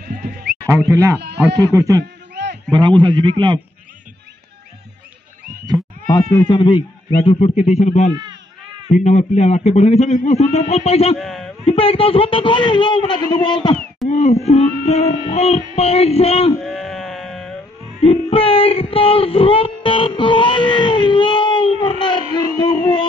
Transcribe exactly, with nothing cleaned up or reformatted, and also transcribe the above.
Out ହେଲା, out throw କରୁଛନ୍ ବରାମୁସା GB club. Pass କରିଛନ୍ ବି ରାଇଟ୍ ଫୁଟ କେ ଦେଇଛନ୍ ବଲ୍। ତିନ ନମ୍ବର ପ୍ଲେୟାର ଆଗକେ ବଢେଇ ନେଇଛନ୍, ସୁନ୍ଦର ବଲ୍ ପାଇଛନ୍, ଏକଦମ ସୁନ୍ଦର ଗୋଲ ନା, କିନ୍ତୁ ବଲଟା ସୁନ୍ଦର ବଲ୍ ପାଇଛନ୍, ଏକଦମ ସୁନ୍ଦର ଗୋଲ ନା, କିନ୍ତୁ।